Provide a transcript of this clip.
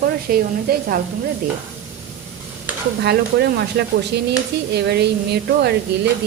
করো সেই অনুযায়ী ঝাল তোমরা দিও। খুব ভালো করে মশলা কষিয়ে নিয়েছি। এবার এই মেটো আর গিলে।